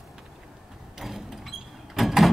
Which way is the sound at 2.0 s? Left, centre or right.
Centre.